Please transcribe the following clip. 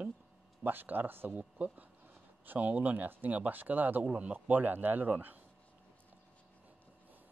Başga arassa gubka. Şoňa ulanýas. Diňe başga zada ulanmak bolýan däldir ony.